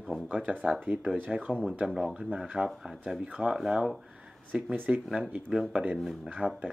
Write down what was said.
ผมก็จะสาธิตโดยใช้ข้อมูลจำลองขึ้นมาครับ อาจจะวิเคราะห์แล้ว sig ไม่ sig นั้นอีกเรื่องประเด็นหนึ่งนะครับ แต่